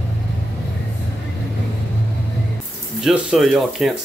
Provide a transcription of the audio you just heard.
Just so y'all can't